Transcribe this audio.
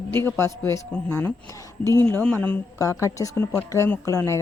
కొద్దిగా పసుపు వేసుకుంటున్నాను. దీనిలో మనం కట్ చేసుకున్న పొట్లకాయ ముక్కలు ఉన్నాయి.